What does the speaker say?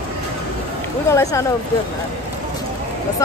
We're gonna let y'all know if it's good or not. But